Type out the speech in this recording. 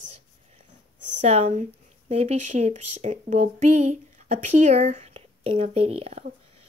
So maybe she will appear in a video.